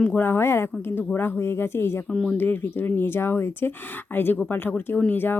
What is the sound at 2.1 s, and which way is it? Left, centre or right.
Speech, centre.